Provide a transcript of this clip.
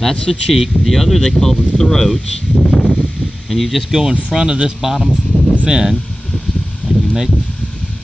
That's the cheek. The other they call the throats. And you just go in front of this bottom fin and you make